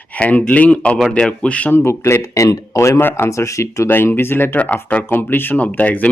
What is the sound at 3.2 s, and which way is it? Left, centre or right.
Speech, left.